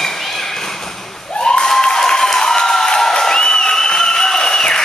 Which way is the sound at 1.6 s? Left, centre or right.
Left.